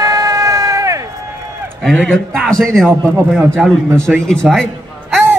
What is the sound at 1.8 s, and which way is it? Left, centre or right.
A man's voice, centre.